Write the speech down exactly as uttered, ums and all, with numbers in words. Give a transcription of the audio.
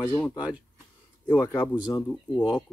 Mais à vontade, eu acabo usando o óculos.